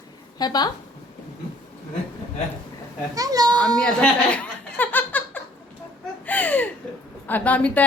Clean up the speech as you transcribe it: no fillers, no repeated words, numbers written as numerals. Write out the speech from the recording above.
हे पा, आम्ही आता आम्ही.